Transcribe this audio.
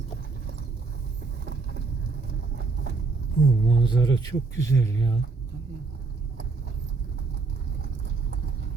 Bu manzara çok güzel ya. Tabii.